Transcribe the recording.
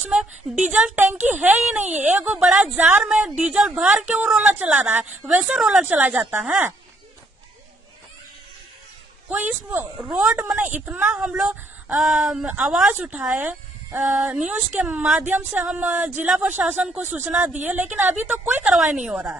उसमें डीजल टंकी है ही नहीं, एगो बड़ा जार में डीजल भर के वो रोलर चला रहा है, वैसे रोलर चला जाता है। कोई इस रोड में इतना हम लोग आवाज उठाए, न्यूज के माध्यम से हम जिला प्रशासन को सूचना दिए, लेकिन अभी तो कोई कार्रवाई नहीं हो रहा है।